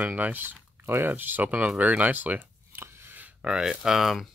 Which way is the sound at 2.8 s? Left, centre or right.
Right.